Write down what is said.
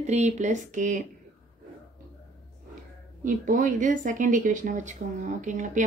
3 plus k. இப்போது இது second ஈக்குவேஷனை வச்சுக்கோங்க, ஓகேங்களா? இப்போ.